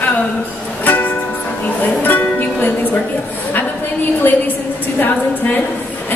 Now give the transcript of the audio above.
Ukulele's working. I've been playing the ukulele since 2010.